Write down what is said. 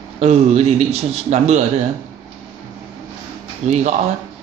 Ừ, cái gì định đoán bừa thôi hả? Duy gõ.